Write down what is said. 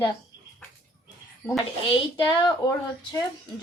আর এইটা ওর হচ্ছে।